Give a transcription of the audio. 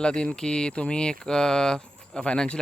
Aladdin की तुम्ही एक फायनान्शियल.